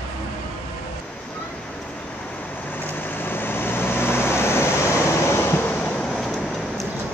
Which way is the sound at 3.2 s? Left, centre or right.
Left.